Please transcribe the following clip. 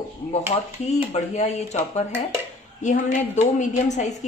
बहुत ही बढ़िया ये चॉपर है। ये हमने दो मीडियम साइज़ की